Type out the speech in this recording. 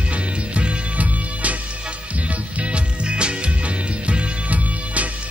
(no speech)